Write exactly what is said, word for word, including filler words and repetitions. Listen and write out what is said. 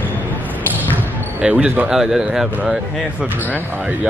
Hey, we just gonna act like that didn't happen, all right? Hand flipper, man. All right, y'all.